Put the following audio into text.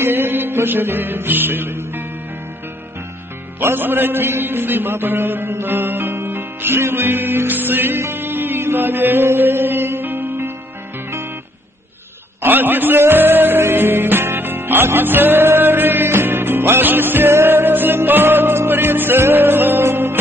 Пожалевшим, возвратив им обратно живых сыновей. Офицеры, офицеры, ваше сердце под прицелом.